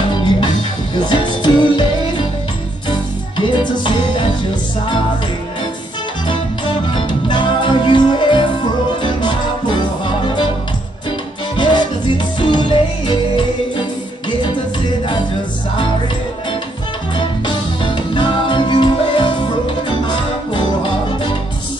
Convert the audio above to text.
You, 'cause it's too late, yeah, to say that you're sorry. Now you have broken my poor heart. Yeah, 'cause it's too late, yeah, to say that you're sorry. Now you have broken my poor heart.